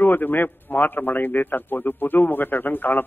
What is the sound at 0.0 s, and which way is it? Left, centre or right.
A man's voice, left.